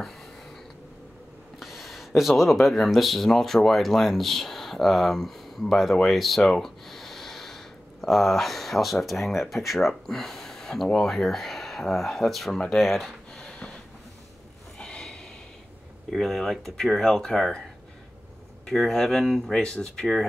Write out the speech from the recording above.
It's a little bedroom. This is an ultra wide lens, by the way, so I also have to hang that picture up on the wall here. That's from my dad. He really liked the Pure Hell car. Pure Heaven races Pure